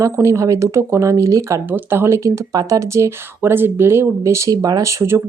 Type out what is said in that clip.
কোনাকুনিভাবে দুটো কোনা মিলিয়ে কাটবো, তাহলে কিন্তু পাতার যে ওরা যে বেড়ে উঠবে সেই বাড়ার সুযোগ।